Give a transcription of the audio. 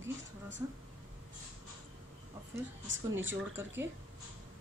थोड़ा सा, और फिर इसको निचोड़ करके।